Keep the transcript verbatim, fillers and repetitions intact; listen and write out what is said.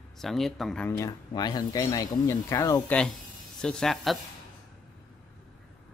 Xoắn ít toàn thân nha. Ngoại hình cây này cũng nhìn khá là ok, xước sát ít.